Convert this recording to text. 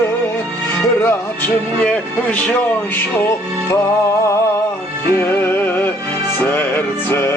Racz mnie wziąć, o Panie, serce.